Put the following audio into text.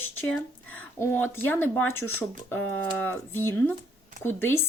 Ще. От, я не бачу, щоб він кудись.